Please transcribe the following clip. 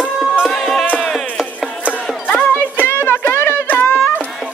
来週も来るぞ。